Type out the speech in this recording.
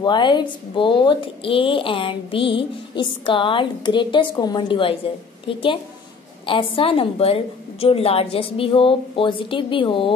Divides both a and b is called greatest common divisor. ठीक है, ऐसा number जो लार्जेस्ट भी हो, पॉजिटिव भी हो।